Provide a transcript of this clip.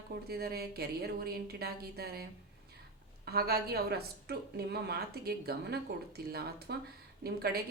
ಕೊಡ್ತಿದ್ದಾರೆ, career oriented ಆಗಿದ್ದಾರೆ. ಹಾಗಾಗಿ ಅವರು ಅಷ್ಟು ನಿಮ್ಮ ಮಾತಿಗೆ ಗಮನ ಕೊಡ್ತಿಲ್ಲ ಅಥವಾ ನಿಮ್ಮ ಕಡೆಗೆ.